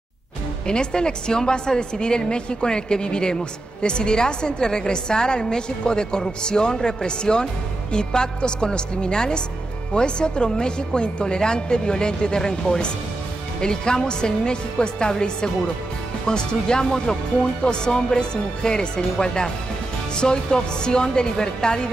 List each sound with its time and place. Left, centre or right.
0.7 s a woman's voice: left